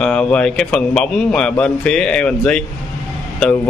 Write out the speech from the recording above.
Về cái phần bóng mà bên phía LG từ.